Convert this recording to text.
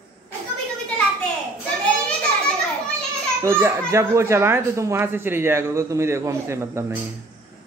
कभी कभी चलाते हैं। तो जब वो चलाएं तो तुम वहां से चली जाया करो, तुम्हें देखो हमसे मतलब नहीं है।